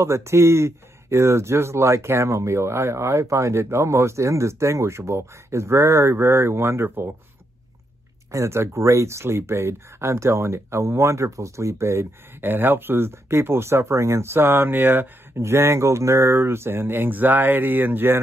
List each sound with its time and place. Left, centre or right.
0.0 s speech: right
8.3 s speech: right